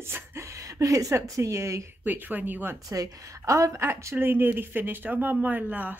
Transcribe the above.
But it's up to you which one you want to. I've actually nearly finished. I'm on my last.